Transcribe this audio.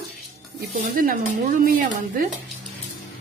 இப்போ வந்து நம்ம முழுமையாக வந்து